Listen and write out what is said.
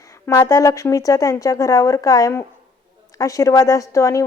माता लक्ष्मीचा त्यांच्या घरावर कायम आशीर्वाद असतो आणि.